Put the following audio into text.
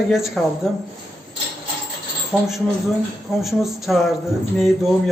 Geç kaldım. Komşumuz çağırdı. İneği doğum.